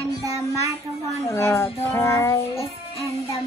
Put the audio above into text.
And the microphone, the door is and the.